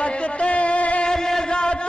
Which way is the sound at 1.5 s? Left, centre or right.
Left.